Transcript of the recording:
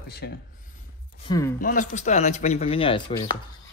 Вообще. Ну она ж пустая, она типа не поменяет свою.